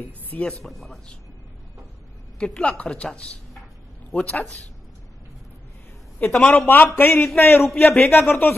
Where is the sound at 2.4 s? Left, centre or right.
Centre.